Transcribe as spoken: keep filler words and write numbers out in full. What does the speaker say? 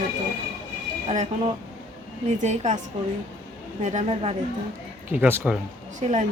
হতো। আর এখনও নিজেই কাজ করি ম্যাডামের বাড়িতে। কি কাজ করেন? সেলাই।